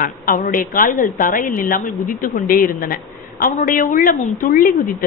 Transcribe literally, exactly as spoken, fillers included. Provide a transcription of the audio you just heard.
அவனுடைய கால்கள் தரையில் நில்லாமல் குதித்து கொண்டே இருந்தன. அவனுடைய உள்ளமும் துள்ளி குதித்தது.